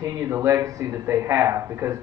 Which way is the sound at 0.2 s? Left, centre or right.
Right.